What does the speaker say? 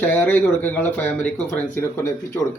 Share ചെയ്ത് കൊടുക്കുക, നിങ്ങളുടെ ഫാമിലിക്കും ഫ്രണ്ട്സിനൊക്കെ ഒന്ന് എത്തിച്ചു കൊടുക്കുക.